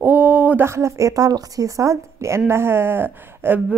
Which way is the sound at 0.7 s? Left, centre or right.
Right.